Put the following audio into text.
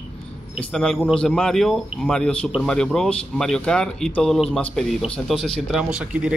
Están algunos de Mario, Mario Super Mario Bros, Mario Kart y todos los más pedidos. Entonces, si entramos aquí directamente.